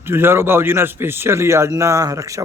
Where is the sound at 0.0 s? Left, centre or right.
Centre.